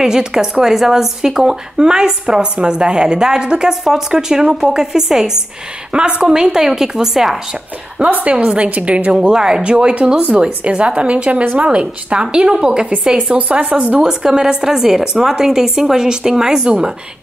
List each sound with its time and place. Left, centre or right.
0.0 s a woman's voice: centre
13.4 s speech: right
14.0 s speech: centre